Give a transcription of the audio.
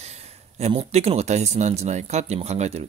持っていくのが大切なんじゃないかって今考えてる。